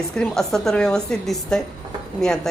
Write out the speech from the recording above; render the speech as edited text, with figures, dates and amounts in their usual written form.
Ice cream असं तर व्यवस्थित दिसतंय. मी आता.